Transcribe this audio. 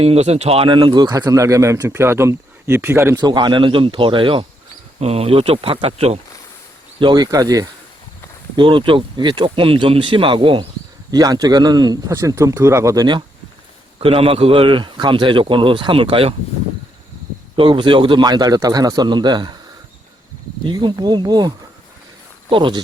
것은 저 안에는 그 갈색날개 매미충 피해가 좀 이 비가림 속 안에는 좀 덜해요. 요쪽 바깥쪽 여기까지 요런 쪽 이게 조금 좀 심하고 이 안쪽에는 훨씬 좀 덜하거든요. 그나마 그걸 감사의 조건으로 삼을까요? 여기 보세요. 여기도 많이 달렸다고 해놨었는데 이거 뭐 떨어지지.